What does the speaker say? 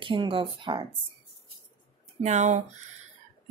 King of Hearts. Now,